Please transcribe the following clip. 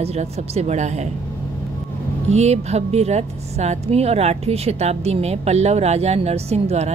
रथ सबसे बड़ा है। ये भव्य रथ 7वीं और 8वीं शताब्दी में पल्लव राजा नरसिंह द्वारा